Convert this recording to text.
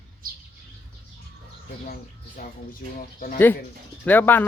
เป็นบ้านพี่สาวของพี่ชูเนาะตอนนั้น จิ เป็น แล้วบ้าน